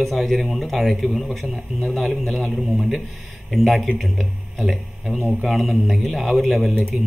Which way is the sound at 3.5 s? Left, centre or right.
Centre.